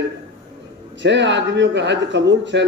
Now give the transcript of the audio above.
6 आदमियों का हज कबूल, 6।